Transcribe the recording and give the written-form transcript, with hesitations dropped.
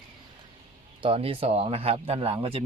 ตอนที่2นะครับ ด้านหลังก็จะ